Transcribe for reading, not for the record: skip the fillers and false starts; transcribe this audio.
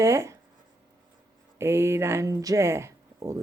Eğlence.